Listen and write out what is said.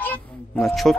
На чётко.